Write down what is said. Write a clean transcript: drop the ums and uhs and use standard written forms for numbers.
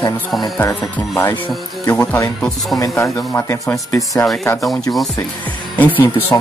Nos comentários aqui embaixo, que eu vou estar lendo todos os comentários, dando uma atenção especial a cada um de vocês. Enfim, pessoal,